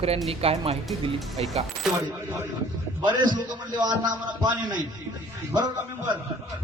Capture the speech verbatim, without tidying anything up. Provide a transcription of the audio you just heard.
यांनी काय माहिती दिली, ऐका. बरेच लोक म्हणले, अण्णा, आम्हाला पाणी नाही. बरोबर का मेंबर?